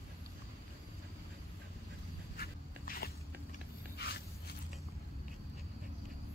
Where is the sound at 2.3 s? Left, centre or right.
Left.